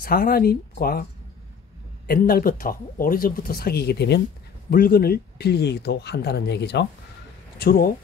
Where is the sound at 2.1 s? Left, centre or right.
Left.